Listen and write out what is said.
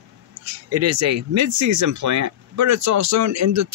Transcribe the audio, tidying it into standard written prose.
It is a mid-season plant, but it's also an